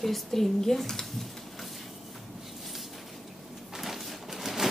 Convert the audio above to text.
Стринги.